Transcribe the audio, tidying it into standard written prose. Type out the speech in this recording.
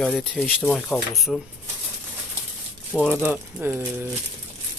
Bir adet HDMI kablosu. Bu arada.